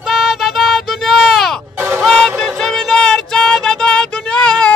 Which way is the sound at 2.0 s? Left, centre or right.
Centre.